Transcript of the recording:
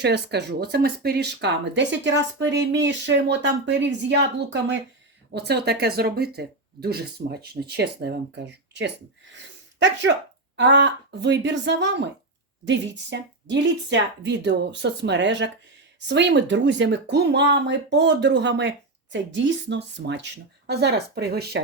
Що я скажу? Оце ми з пиріжками. 10 разів перемішуємо там пиріг з яблуками. Оце отаке зробити дуже смачно, чесно я вам кажу. Чесно. Так що, а вибір за вами. Дивіться, діліться відео в соцмережах своїми друзями, кумами, подругами. Це дійсно смачно. А зараз пригощаю.